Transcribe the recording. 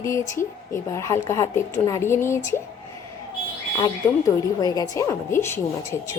দিয়েছি। এবার হালকা হাতে একটু নাড়িয়ে নিয়েছি। একদম তৈরি হয়ে গেছে আমাদের শিং মাছের ঝোল।